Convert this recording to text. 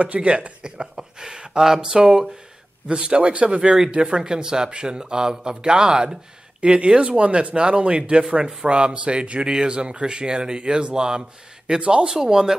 What you get. You know? So the Stoics have a very different conception of God. It is one that's not only different from, say, Judaism, Christianity, Islam, it's also one that